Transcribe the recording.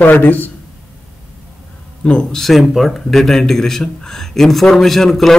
Part is no same part, data integration. Information cloud.